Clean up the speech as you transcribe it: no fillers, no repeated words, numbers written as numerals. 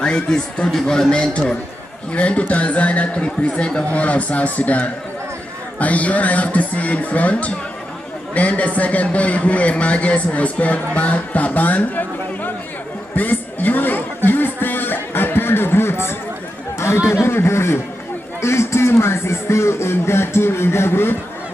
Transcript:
And it is too developmental. He went to Tanzania to represent the whole of South Sudan. Ayon, I have to see you in front. Then the second boy who emerges was called Mark Taban. Please, you stay upon the groups. Out of group. Each team must stay in their team, in their group.